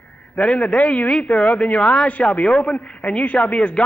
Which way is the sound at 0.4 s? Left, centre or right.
Centre.